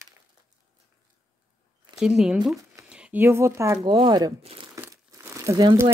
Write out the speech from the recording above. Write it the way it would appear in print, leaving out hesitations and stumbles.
Que lindo. E eu vou estar agora vendo.